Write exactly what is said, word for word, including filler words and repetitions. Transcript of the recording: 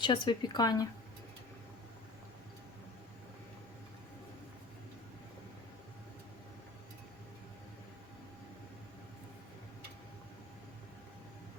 Час випікання.